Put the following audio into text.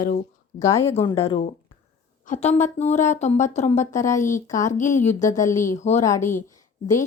ಗಾಯಗೊಂಡರು. 1999ರ ಈ ಕಾರ್ಗಿಲ್ ಯುದ್ಧದಲ್ಲಿ ಹೋರಾಡಿ.